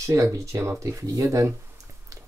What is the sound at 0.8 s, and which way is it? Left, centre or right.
Speech, right.